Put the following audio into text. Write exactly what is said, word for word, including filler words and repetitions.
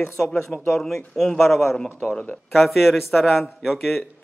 Hisoblash miqdorining o'n baravari miqdorida. Kafe, restoran yoki.